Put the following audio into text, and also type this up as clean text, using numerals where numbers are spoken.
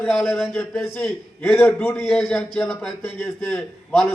కాలేదని చెప్పేసి ఏదో డ్యూటీ చేయాలని ప్రయత్నం చేస్తే వాళ్ళు.